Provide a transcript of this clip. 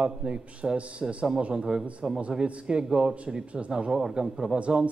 Przez samorząd województwa mazowieckiego, czyli przez nasz organ prowadzący.